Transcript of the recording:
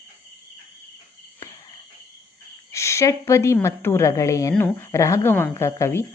ಷಟ್ಪದಿ ಮತ್ತು ರಗಳೆಯನ್ನು ರಾಘವಾಂಕ ಕವಿ.